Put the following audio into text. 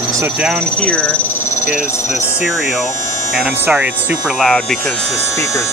So down here is the serial, and I'm sorry it's super loud because the speakers